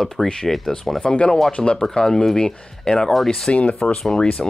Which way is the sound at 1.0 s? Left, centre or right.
Left.